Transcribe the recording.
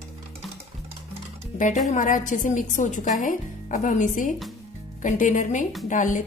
Batter हमारा अच्छे से मिक्स हो चुका है। अब हम इसे कंटेनर में डाल लेते।